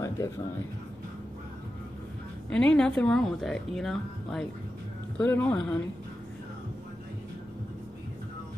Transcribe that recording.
Differently. And ain't nothing wrong with that, you know? Like, put it on, honey.